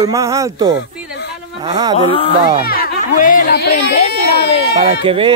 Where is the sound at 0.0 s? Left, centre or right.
Centre.